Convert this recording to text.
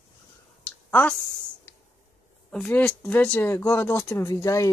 Вие вече горе-долу сте ме видяли.